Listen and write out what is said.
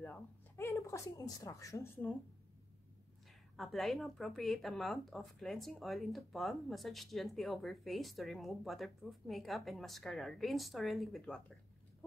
Lang. Ay, ano ba kasing instructions, no? Apply an appropriate amount of cleansing oil into palm. Massage gently over face to remove waterproof makeup and mascara. Rinse thoroughly with water.